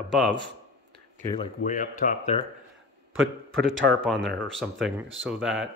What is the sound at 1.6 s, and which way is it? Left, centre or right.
Speech, left.